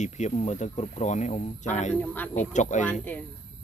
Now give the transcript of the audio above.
ភាពមើលទៅគ្រប់គ្រាន់ទេអ៊ំចាយ ខ្ញុំអត់ ហូបចុកអី ទេ។